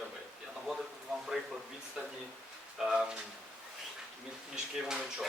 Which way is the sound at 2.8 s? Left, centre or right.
Centre.